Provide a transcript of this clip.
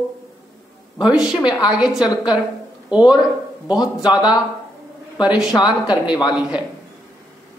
भविष्य में आगे चलकर और बहुत ज्यादा परेशान करने वाली है।